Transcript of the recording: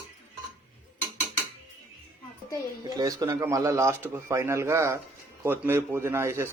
ఇట్లా వేసుకున్నాక మళ్ళీ లాస్ట్ ఫైనల్గా కొత్తిమీర పుదీనా వేసేసుకుంటే.